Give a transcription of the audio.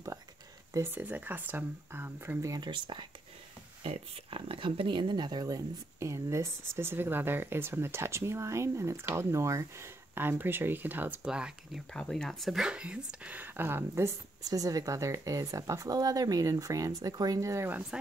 Book. This is a custom from Vanderspek. It's a company in the Netherlands, and this specific leather is from the Touch Me line, and it's called Noor. I'm pretty sure you can tell it's black, and you're probably not surprised. This specific leather is a buffalo leather made in France, according to their website.